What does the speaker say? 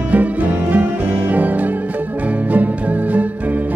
(no speech)